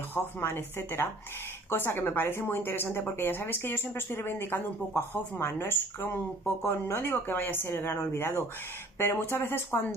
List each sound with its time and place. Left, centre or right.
0.1 s a woman's voice: left